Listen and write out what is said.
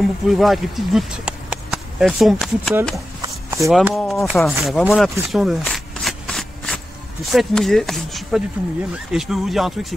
Comme vous pouvez voir avec les petites gouttes, elles tombent toutes seules. C'est vraiment, enfin, on a vraiment l'impression de ne pas être mouillé. Je ne suis pas du tout mouillé. Et je peux vous dire un truc, c'est